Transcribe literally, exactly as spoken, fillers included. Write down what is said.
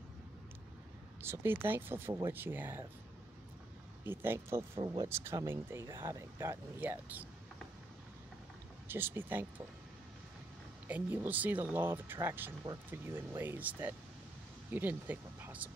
So be thankful for what you have. Be thankful for what's coming that you haven't gotten yet. Just be thankful. And you will see the law of attraction work for you in ways that you didn't think were possible.